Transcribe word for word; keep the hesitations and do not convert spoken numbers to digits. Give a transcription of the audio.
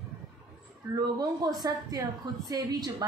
लोगों को सत्य खुद से भी छुपा।